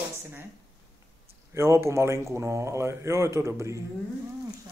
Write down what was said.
Asi ne? Jo, pomalinku, no, ale jo, je to dobrý.